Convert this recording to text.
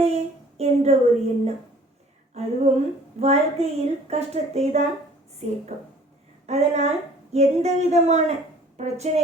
என்ற ஒரு எண்ணம், அதுவும் வாழ்க்கையில் கஷ்டத்தை தான் சேர்க்கும். அதனால் எந்த விதமான பிரச்சனை.